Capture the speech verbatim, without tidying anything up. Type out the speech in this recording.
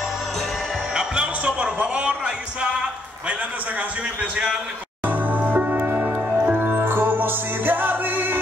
Aplauso, por favor, ahí está bailando esa canción especial. Como si de arriba.